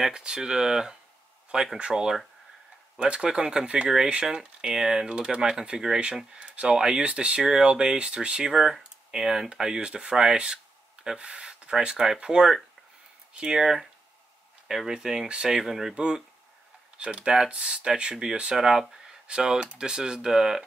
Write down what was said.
Connect to the flight controller. Let's click on configuration and look at my configuration. So I use the serial based receiver and I use the FrSky port here. Everything save and reboot. So that should be your setup. So this is the